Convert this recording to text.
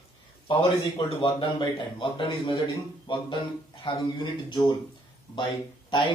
Power is equal to work done by time. Work done is measured in work done having unit joule by time.